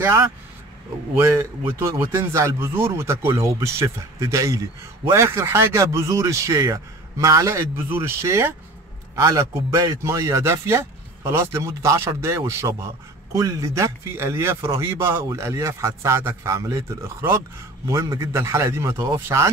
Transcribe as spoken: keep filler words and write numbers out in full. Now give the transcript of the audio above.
ساعة و... وت... وتنزع البذور وتاكلها وبالشفا تدعي لي. واخر حاجة بذور الشيا، معلقه بذور الشيا على كوباية مية دافيه خلاص لمدة عشر دقايق واشربها. كل ده فيه ألياف رهيبة، والالياف هتساعدك في عملية الإخراج. مهم جدا الحلقة دي ما توقفش عندي.